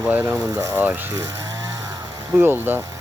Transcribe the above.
Bayramında aşığım. Bu yolda.